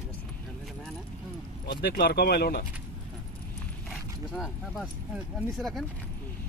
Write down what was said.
অর্ধেক আর কমাইলো না। হ্যাঁ বাস, নিচে রাখেন।